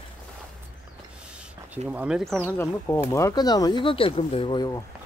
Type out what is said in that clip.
지금 아메리카노 한 잔 먹고 뭐 할 거냐면 이거 깰 겁니다. 이거.